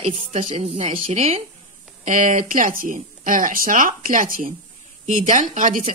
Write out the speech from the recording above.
16 عندنا 20، 30، 10، 30. إذا غادي.